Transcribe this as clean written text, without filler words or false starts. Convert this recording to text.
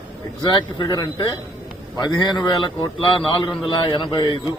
Exact figure అంటే 15,000 కోట్ల 485.